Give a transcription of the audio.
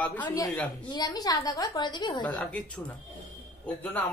নিরামিষ আলাদা করে করে দিবি, হয়ে আর কিচ্ছু না। ওর জন্য।